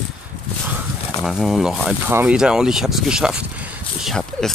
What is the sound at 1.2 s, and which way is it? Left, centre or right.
Speech, centre.